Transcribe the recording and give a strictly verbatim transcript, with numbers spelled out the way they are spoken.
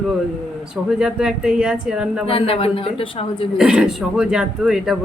সহজাত একটা ইয়ে আছে রান্না বান্না রান্না বান্না করতে, ওটা সহজে হয়ে যায়। সহজাত এটা।